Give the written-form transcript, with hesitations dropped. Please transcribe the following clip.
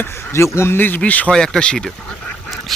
যে 19-20 হয় একটা শিটে।